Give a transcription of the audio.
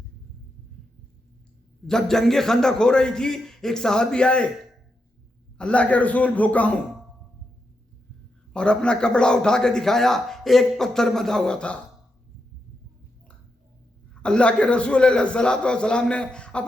जब जंग खंदक हो रही थी, एक सहाबी आए, अल्लाह के रसूल भूखा हूँ, और अपना कपड़ा उठा के दिखाया, एक पत्थर बंधा हुआ था। अल्लाह के रसूल अलैहिस्सलाम ने।